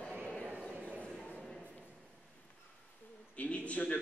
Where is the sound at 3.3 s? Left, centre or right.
Left.